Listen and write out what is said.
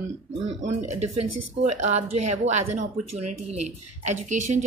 उन डिफरेंसेस को आप जो है वो as an opportunity लें। एजुकेशन।